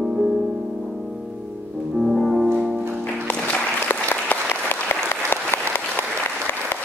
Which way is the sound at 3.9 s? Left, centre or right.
Left.